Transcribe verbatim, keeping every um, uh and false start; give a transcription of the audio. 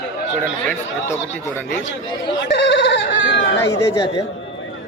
చూడండి ఫ్రెండ్స్, ప్రతి ఒక్కటి చూడండి. అన్న, ఇదే జాతి.